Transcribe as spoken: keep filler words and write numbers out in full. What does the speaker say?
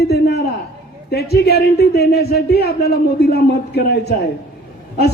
देणारा, त्याची गॅरंटी देण्यासाठी आपल्याला मोदीला मत करायचं आहे.